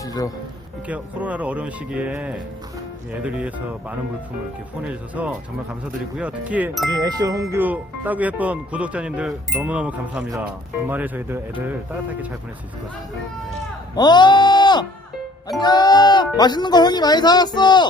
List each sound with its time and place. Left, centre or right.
0.0 s music: centre
0.9 s speech: centre
13.9 s music: centre
15.6 s speech: centre